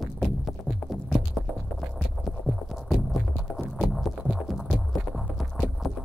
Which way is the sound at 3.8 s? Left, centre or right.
Centre.